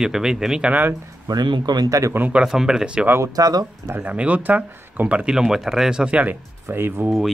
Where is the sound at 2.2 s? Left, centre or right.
Right.